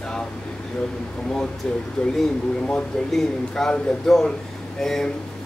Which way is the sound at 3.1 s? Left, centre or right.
Centre.